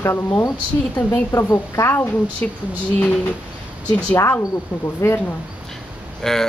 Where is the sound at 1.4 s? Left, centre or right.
Left.